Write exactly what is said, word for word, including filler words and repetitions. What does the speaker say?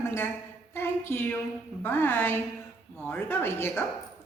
பண்ணுங்கள். Thank you, bye. வாழ்க வையகம்.